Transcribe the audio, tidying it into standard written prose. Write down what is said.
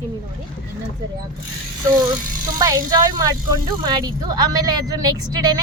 ನೋಡಿ. ಇನ್ನೊಂದ್ಸರಿ ಹಾಕು. ಸೊ ತುಂಬ ಎಂಜಾಯ್ ಮಾಡಿಕೊಂಡು ಮಾಡಿದ್ದು. ಆಮೇಲೆ ಅದ್ರ ನೆಕ್ಸ್ಟ್ ಡೇನೆ.